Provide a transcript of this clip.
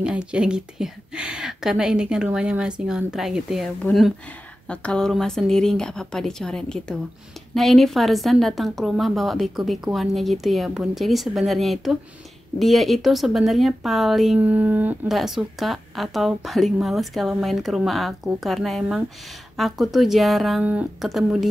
Aja gitu ya, karena ini kan rumahnya masih ngontrak gitu ya bun. Kalau rumah sendiri nggak apa-apa dicoret gitu. Nah ini Farzan datang ke rumah bawa beko-bekuannya gitu ya bun. Jadi sebenarnya itu dia itu sebenarnya paling nggak suka atau paling males kalau main ke rumah aku, karena emang aku tuh jarang ketemu.